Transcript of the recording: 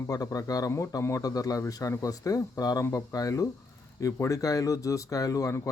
పాట ప్రకారము టమోటా ధరల విషయానికి వస్తే ప్రారంభ కాయలు, ఈ పొడికాయలు, జ్యూస్ కాయలు.